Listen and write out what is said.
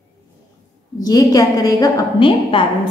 ये क्या करेगा, अपने पेरेंट्स।